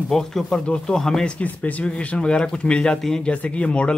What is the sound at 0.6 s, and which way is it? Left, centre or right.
Speech, left.